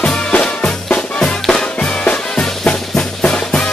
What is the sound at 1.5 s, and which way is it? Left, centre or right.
Music, left.